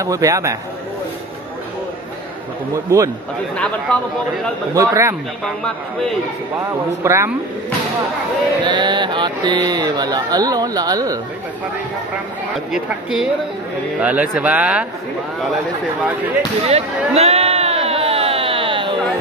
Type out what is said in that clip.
6 5ហ៎6 4 ទស្សនាបន្តបងប្អូន 6 5 បងម៉ាត់ឆ្វេង 6 5ណែអត់ទេបាទល្អិលអូនល្អិល គេថាគេ បាទលើសេវា បាទលើសេវា រាជណែ។